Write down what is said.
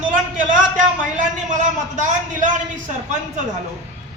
आंदोलन केलं, त्या महिलांनी मला मतदान दिलं आणि मी सरपंच झालो.